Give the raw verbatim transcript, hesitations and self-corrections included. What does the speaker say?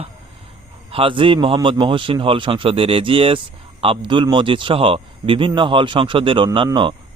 হাজী মোহাম্মদ মহসিন হল সংসদের এজিএস আব্দুল মজিদ সহ বিভিন্ন হল সংসদের অন্যান্য।